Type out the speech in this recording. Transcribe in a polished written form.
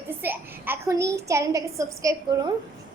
এখনই চ্যানেলটাকে সাবস্ক্রাইব করুন।